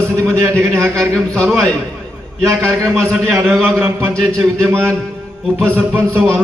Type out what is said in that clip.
उपस्थितीमध्ये या ठिकाणी हा कार्यक्रम चालू आहे. या कार्यक्रमासाठी आढळगाव ग्रामपंचायतचे विद्यमान उपसरपंच सौ.